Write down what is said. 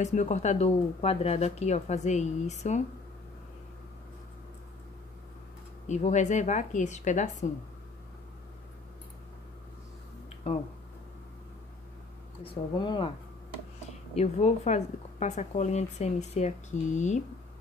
Esse meu cortador quadrado aqui, ó, fazer isso. E vou reservar aqui esses pedacinhos. Ó. Pessoal, vamos lá. Eu vou passar colinha de CMC aqui.